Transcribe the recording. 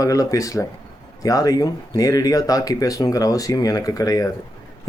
பேசல. யாரையும் நேரடியாக தாக்கி பேசணுங்கிற அவசியம் எனக்கு கிடையாது.